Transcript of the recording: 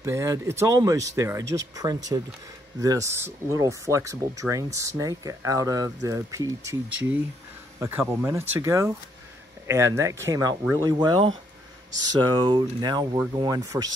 Bed. It's almost there. I just printed this little flexible drain snake out of the PETG a couple minutes ago, and that came out really well. So now we're going for